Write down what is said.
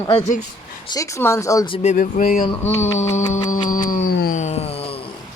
6 months old si Baby Freon.